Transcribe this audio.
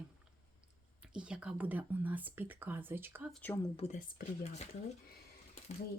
І яка буде у нас підказочка, в чому буде сприятливий?